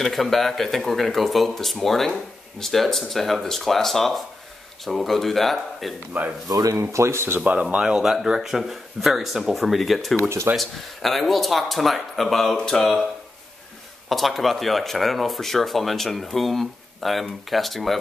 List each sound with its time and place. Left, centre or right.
0.0 s speech: centre
6.7 s speech: right
7.8 s speech: centre
14.0 s speech: centre